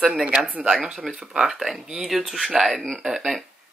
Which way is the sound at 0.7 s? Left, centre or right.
Centre.